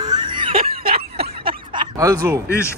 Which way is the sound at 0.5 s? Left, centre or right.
Right.